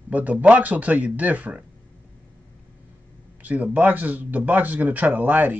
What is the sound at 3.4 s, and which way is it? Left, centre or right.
Speech, right.